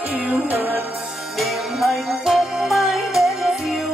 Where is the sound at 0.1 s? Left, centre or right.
Right.